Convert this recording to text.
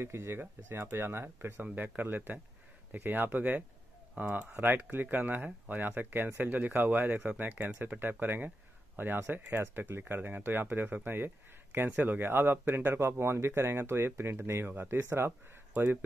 कीजिएगा। जैसे यहाँ पे जाना है, फिर से हम बैक कर लेते हैं। देखिए यहाँ पे गए, राइट क्लिक करना है और यहाँ से कैंसिल जो लिखा हुआ है देख सकते हैं, कैंसिल पे टैप करेंगे और यहाँ से एस पे क्लिक कर देंगे। तो यहाँ पे देख सकते हैं ये कैंसिल हो गया। अब आप प्रिंटर को आप ऑन भी करेंगे तो ये प्रिंट नहीं होगा। तो इस तरह आप कोई भी।